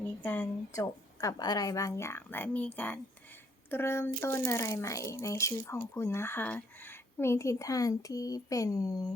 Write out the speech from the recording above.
มีการจบกับอะไรบางอย่าง และมีการ เริ่มต้นอะไรใหม่ในชีวิตของคุณนะคะ มีทิศทางที่เป็น